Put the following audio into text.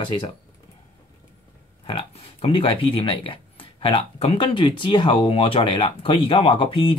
40，係啦。咁呢個係 P 點嚟嘅，係啦。咁跟住之後我再嚟啦。佢而家話個 P。